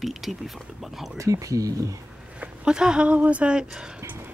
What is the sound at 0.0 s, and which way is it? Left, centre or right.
Speech, centre.